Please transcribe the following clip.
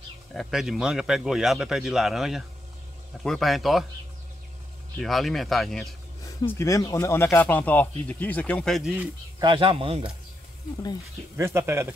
É pé de manga, pé de goiaba, é pé de laranja. É coisa pra gente, ó, que vai alimentar a gente. Isso aqui mesmo, onde é que ela plantou a orquídea aqui, isso aqui é um pé de cajamanga. Vê se dá pegada aqui.